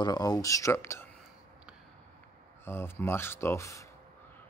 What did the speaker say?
Got it all stripped. I've masked off.